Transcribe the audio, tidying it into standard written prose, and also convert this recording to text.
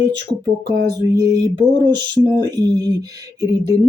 Гречку показує, і борошно, і рідину.